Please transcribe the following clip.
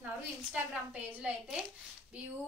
Instagram పేజ్లో అయితే.